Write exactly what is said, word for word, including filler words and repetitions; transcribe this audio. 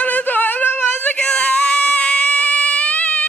Det tror jeg, jeg var så ked af.